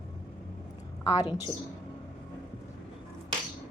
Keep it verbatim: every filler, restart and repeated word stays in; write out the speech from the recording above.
ఆరు ఇంచులు.